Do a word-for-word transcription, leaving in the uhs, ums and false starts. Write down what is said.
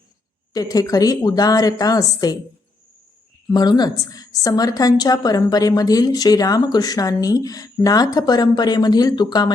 तेथे खरी उदारता असते. म्हणूनच समर्थांच्या परंपरेमधील श्रीरामकृष्णांनी नाथ परंपरेमधील तुकामाई.